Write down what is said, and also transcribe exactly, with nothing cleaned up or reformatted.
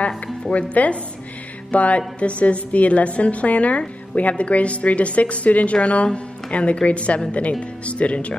For this, but this is the lesson planner. We have the grades three to six student journal and the grade seventh and eighth student journal.